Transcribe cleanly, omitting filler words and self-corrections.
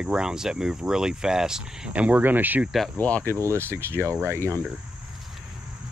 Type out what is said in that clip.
Rounds that move really fast, and we're going to shoot that block of ballistics gel right yonder.